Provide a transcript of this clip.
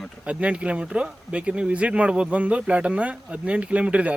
18 kilometre. ಬೇಕಿದ್ರೆ ನೀವು visit ಮಾಡ್ಬೋದು ಬಂದು ಪ್ಲಾಟನ್ನು. 18 ಕಿಲೋಮೀಟ್ರ್ ಇದೆ.